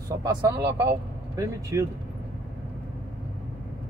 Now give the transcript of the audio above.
Só passar no local permitido.